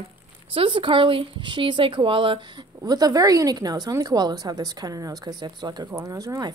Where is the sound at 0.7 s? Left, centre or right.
Right.